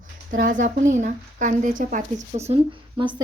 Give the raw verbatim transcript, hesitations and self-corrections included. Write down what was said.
तर आज आपण आहे ना कांद्याच्या पातीपासून मस्त.